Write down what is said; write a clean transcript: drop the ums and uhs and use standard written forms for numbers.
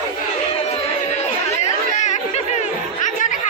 আমি অনেক।